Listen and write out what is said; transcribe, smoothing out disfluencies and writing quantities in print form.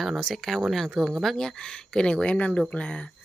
Của nó sẽ cao hơn hàng thường các bác nhé. Cây này của em đang được là.